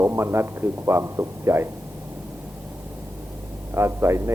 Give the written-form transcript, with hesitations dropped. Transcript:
มนัสคือความสุขใจ อาศัยเน